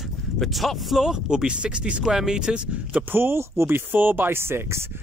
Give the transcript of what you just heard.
The top floor will be 60 square meters. The pool will be 4 by 6.